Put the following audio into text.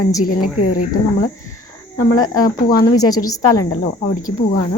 വഞ്ചിയിൽ തന്നെ കയറിയിട്ട് നമ്മൾ പോകാമെന്ന് വിചാരിച്ചൊരു സ്ഥലമുണ്ടല്ലോ, അവിടേക്ക് പോവാണ്.